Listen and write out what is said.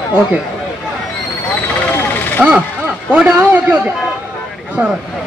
Okay, ആ പോട്ടെ. ആ ഓക്കെ ഓക്കെ സാറേ.